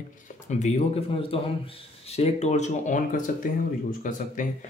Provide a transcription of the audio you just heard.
Vivo के phone तो हम शेक टॉर्च को ऑन कर सकते हैं और यूज़ कर सकते हैं।